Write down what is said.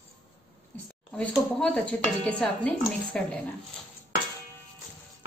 अब इसको बहुत अच्छे तरीके से आपने मिक्स कर लेना है।